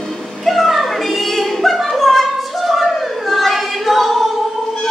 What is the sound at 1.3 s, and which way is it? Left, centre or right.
Music, centre.